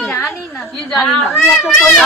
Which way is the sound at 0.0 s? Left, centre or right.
Centre.